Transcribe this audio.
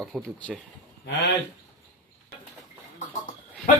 হুতুচ্ছে।